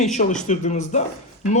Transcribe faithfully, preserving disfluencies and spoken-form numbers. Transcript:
Çalıştırdığınızda.